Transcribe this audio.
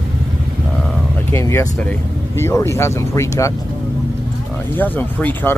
I came yesterday. He already has them pre-cut. He has them pre-cut.